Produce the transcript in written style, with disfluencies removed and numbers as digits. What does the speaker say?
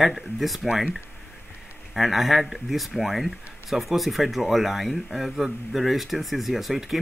At this point and I had this point. So of course if I draw a line, the resistance is here. So it came.